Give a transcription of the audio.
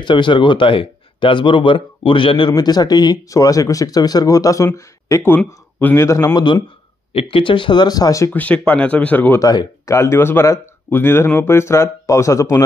विसर्ग होत आहे. त्याचबरोबर ऊर्जा निर्मितीसाठीही 1600 क्युसेकचा विसर्ग होत असून एकूण उजनी धरणामधून 41,600 क्युसेक पाण्याचा विसर्ग होत आहे. काल दिवसभरात उजनी धरण व परिसरात पावसाचं पुनर्.